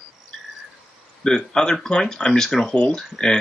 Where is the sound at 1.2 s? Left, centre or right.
Centre.